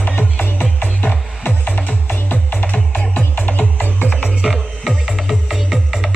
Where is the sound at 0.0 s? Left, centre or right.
Left.